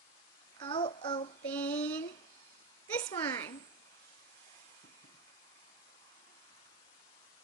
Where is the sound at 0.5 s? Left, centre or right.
Centre.